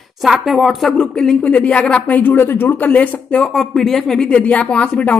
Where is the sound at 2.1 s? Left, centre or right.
Left.